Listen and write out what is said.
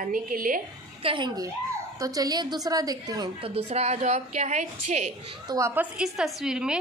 के लिए कहेंगे। तो चलिए दूसरा देखते हैं। तो दूसरा जवाब क्या है? 6। तो वापस इस तस्वीर में।